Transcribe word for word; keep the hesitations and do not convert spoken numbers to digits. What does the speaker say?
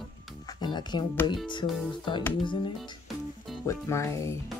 And I can't wait to start using it with my